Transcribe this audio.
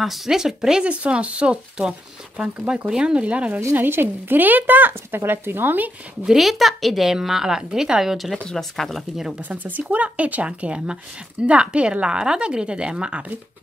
Le sorprese sono sotto. Punk Boy, Coriandoli, Lara, Lolina, Alice, Greta, aspetta che ho letto i nomi, Greta ed Emma. Allora, Greta l'avevo già letto sulla scatola, quindi ero abbastanza sicura, e c'è anche Emma. Per Lara, da Greta ed Emma, apri.